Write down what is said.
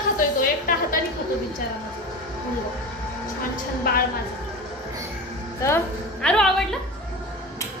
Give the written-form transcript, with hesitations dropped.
खातोय तो, एकटा हाताने खातो बिचारा माझा मुलगा, छान छान बाळ माझा. तर आरू, आवडलं?